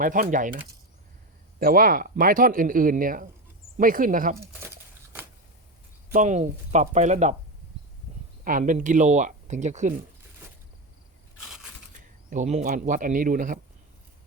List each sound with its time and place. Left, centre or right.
0.0 s speech: right
6.1 s speech: right
8.4 s speech: right
12.3 s speech: right